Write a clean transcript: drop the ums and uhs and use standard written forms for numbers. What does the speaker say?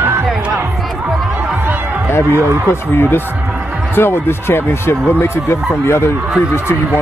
Very well. Abby, a question for you. Tell me about this championship. What makes it different from the other previous two you won?